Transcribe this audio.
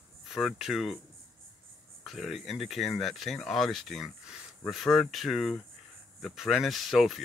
Referred to, clearly indicating that St. Augustine referred to the Perennis Sophia.